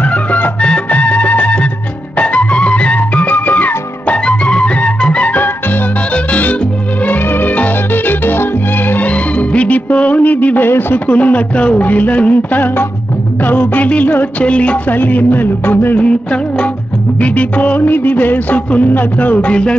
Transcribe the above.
విడిపోనిది వేసుకున్న కౌగిలంట, కౌగిలిలో చలి చలి నలుగునంట. విడిపోనిది వేసుకున్న కౌగిల.